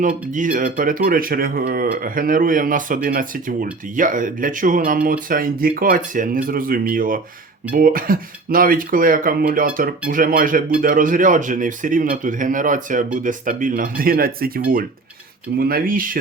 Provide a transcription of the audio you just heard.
Перетворювач генерує в нас 11 вольт. Для чого нам оця індикація, не зрозуміло. Бо навіть коли акумулятор вже майже буде розряджений, все рівно тут генерація буде стабільна 11 вольт. Тому навіщо?